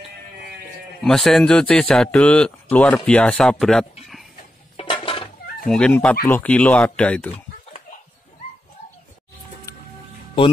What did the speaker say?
Mesin cuci jadul luar biasa berat. Mungkin 40 kilo ada itu.